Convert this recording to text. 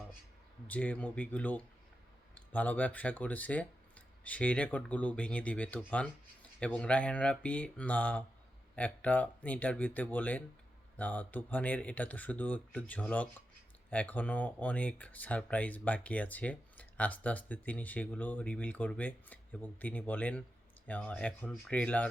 যে মুভিগুলো ভালো ব্যবসা করেছে সেই রেকর্ডগুলো ভেঙে দিবে তুফান। এবং রায়হান রাফি একটা ইন্টারভিউতে বলেন, তুফানের এটা তো শুধু একটু ঝলক, এখনও অনেক সারপ্রাইজ বাকি আছে, আস্তে আস্তে তিনি সেগুলো রিভিল করবে। এবং তিনি বলেন, এখন ট্রেলার।